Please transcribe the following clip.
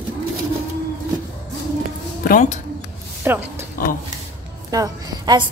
Pronto? Pronto. Ó. Ó.